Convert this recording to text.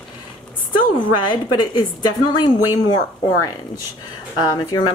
It's still red, but it is definitely way more orange. If you remember